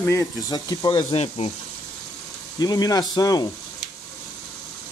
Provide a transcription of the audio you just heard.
Aqui, por exemplo, iluminação.